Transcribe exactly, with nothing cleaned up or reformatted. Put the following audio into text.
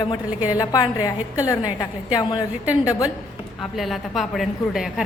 Material केलेला पांढरे आहेत, कलर नाही टाकले, त्यामुळे रिटर्न डबल आपल्याला आता पापड्या आणि कुरड्या.